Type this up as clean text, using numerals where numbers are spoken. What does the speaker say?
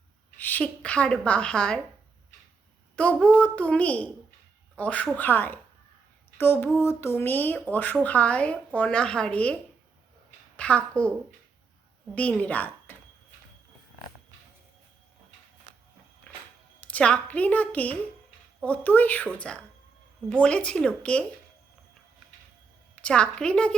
শিক্ষার বাহার, তবুও তুমি অসহায়, তবুও তুমি অসহায় অনাহারে থাকো দিনরাত। চাকরি নাকি অতই সোজা, বলেছিল কে? চাকরি নাকি।